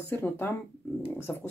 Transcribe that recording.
Сыр, но там со вкусом.